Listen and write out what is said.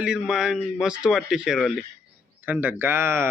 मग मस्त वाटते शरीराला, थंडगार.